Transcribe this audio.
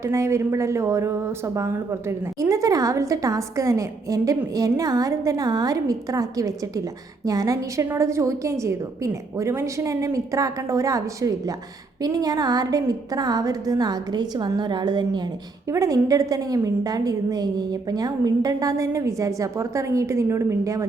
ക്യാപ്റ്റനായി വരുമ്പോഴല്ലേ ഓരോ സ്വഭാവങ്ങൾ പുറത്തു വരുന്നത്. ഇന്നത്തെ രാവിലത്തെ ടാസ്ക് തന്നെ എന്നെ ആരും മിത്രാക്കി വെച്ചിട്ടില്ല. ഞാൻ അനീഷനോടത് ചോദിക്കുകയും ചെയ്തു. പിന്നെ ഒരു മനുഷ്യൻ എന്നെ മിത്രാക്കേണ്ട ഒരാവശ്യവും ഇല്ല. പിന്നെ ഞാൻ ആരുടെയും മിത്ര ആവരുതെന്ന് ആഗ്രഹിച്ച് വന്ന ഒരാൾ തന്നെയാണ്. ഇവിടെ നിന്റെ അടുത്ത് തന്നെ ഞാൻ മിണ്ടാണ്ടിരുന്ന് കഴിഞ്ഞപ്പോൾ ഞാൻ മിണ്ടണ്ടാന്ന് തന്നെ വിചാരിച്ചാൽ പുറത്തിറങ്ങിയിട്ട് നിന്നോട് മിണ്ടിയാൽ മതി.